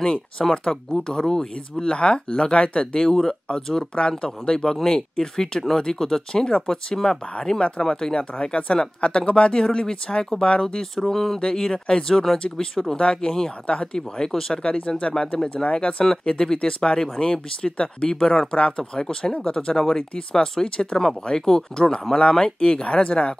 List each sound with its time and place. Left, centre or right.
0.0 s speech: centre
1.9 s speech: left
3.1 s speech: centre
4.1 s speech: centre
10.6 s speech: centre